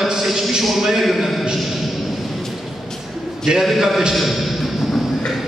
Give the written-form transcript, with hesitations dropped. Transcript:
Seçmiş olmaya yöneltmiştir. Değerli kardeşlerim,